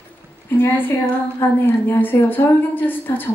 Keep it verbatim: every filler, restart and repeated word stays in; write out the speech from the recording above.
안녕하세요. 아, 네, 안녕하세요. 서울경제스타.